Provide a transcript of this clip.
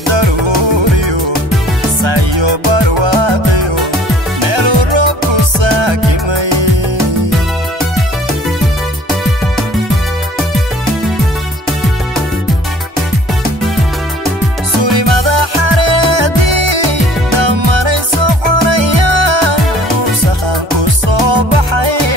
Daruuriyo sayo barwaaqayo meeluu roobku saakimay. Surimada xareedii dhammanay soconayaan, sahanku soo baxay.